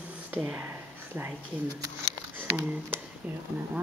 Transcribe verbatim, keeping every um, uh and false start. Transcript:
Stairs, like in sand. এরকম।